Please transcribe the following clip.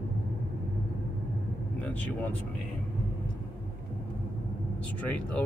And then she wants me straight over.